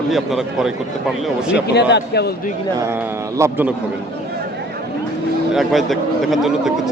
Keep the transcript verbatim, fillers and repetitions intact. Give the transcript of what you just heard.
আপনারা ক্রয় করতে পারলে অবশ্যই আপনারা দুই কিনা দাঁত কেবল দুই কিনা। আহ, লাভজনক হবেন। এক ভাই দেখ- দেখার জন্য দেখতে।